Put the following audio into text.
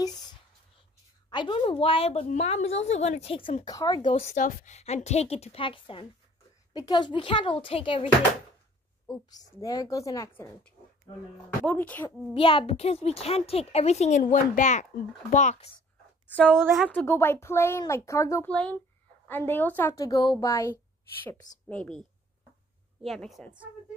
I don't know why, but Mom is also going to take some cargo stuff and take it to Pakistan. Because we can't all take everything. Oops, there goes an accident. No, no, no. But we can't, yeah, because we can't take everything in one box. So they have to go by plane, like cargo plane, and they also have to go by ships, maybe. Yeah, makes sense.